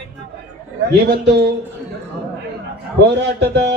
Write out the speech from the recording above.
ಈ ಒಂದು ಹೋರಾಟದ.